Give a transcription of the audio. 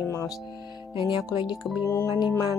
Mouse. Nah, ini aku lagi kebingungan nih.